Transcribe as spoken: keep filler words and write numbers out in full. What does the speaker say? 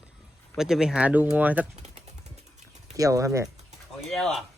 ว่าจะไปหาดูงัวสักเที่ยวครับเนี่ย ของเยี่ยวอ่ะ